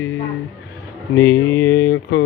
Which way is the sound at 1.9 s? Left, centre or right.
Left.